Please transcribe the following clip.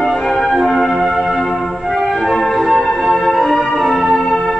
(no speech)